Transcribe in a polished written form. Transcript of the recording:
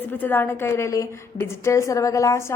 വികസിപ്പിച്ചതാണ് Kairali digital സർവകലാശാല.